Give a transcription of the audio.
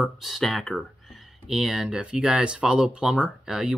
Stacker. And if you guys follow Plummer, you